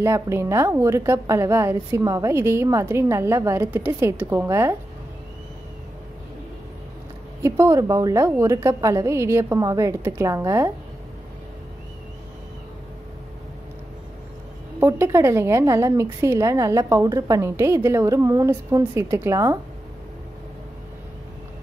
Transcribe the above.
இல்லை அப்படின்னா 1 கப் அளவு அரிசி மாவை இதே மாதிரி நல்லா வறுத்துட்டு சேர்த்துக்கோங்க. இப்போ ஒரு பவுலில் 1 கப் அளவு இடியப்ப மாவை எடுத்துக்கலாங்க. பொட்டுக்கடலையை நல்லா மிக்சியில் நல்லா பவுட்ரு பண்ணிவிட்டு இதில் ஒரு 3 ஸ்பூன் சேர்த்துக்கலாம்.